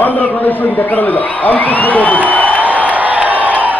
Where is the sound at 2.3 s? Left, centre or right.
Left.